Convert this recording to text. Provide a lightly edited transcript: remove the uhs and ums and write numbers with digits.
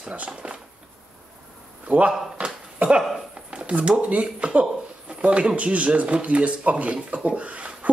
Strasznie. Ła! Z butli. O, powiem Ci, że z butli jest ogień. O.